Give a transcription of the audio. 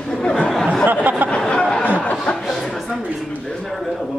Because for some reason, there's never been a woman.